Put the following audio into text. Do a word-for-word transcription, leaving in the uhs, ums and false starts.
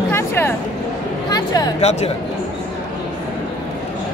Capture. Capture. Capture.